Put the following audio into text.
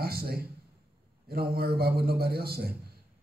I say. They don't worry about what nobody else say.